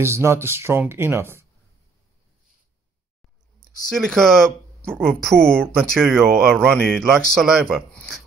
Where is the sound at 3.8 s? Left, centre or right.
Centre.